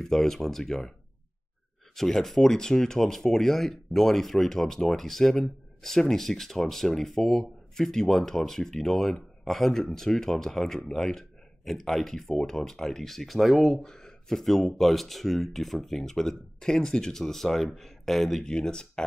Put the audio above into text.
Those ones a go. So we had 42 times 48, 93 times 97, 76 times 74, 51 times 59, 102 times 108, and 84 times 86. And they all fulfill those two different things, where the tens digits are the same and the units